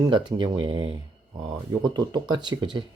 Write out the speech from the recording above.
같은 경우에 요것도 똑같이, 그지?